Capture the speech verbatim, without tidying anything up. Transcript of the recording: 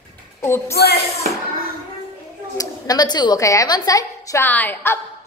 Oops. Number two, okay, everyone say try up.